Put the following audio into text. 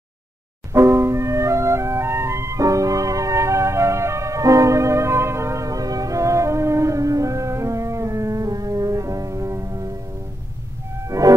(no speech)